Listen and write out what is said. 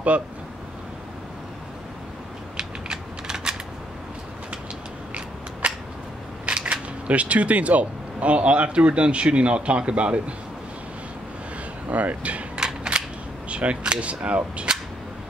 Up. There's two things. Oh, after we're done shooting, I'll talk about it. All right, check this out.